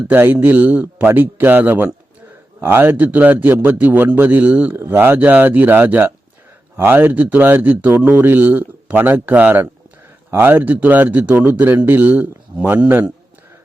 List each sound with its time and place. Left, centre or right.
0.1 s speech: right